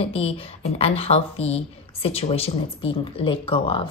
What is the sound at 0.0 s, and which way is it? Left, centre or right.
Speech, left.